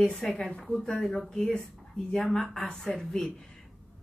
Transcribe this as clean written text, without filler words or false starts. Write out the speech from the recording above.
Esa Calcuta de lo que es y llama a servir.